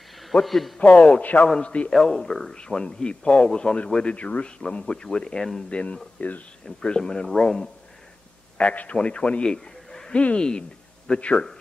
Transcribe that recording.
What did Paul challenge the elders when Paul was on his way to Jerusalem, which would end in his imprisonment in Rome? Acts 20:28. Feed the church.